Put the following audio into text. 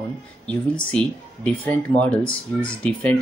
You will see different models use different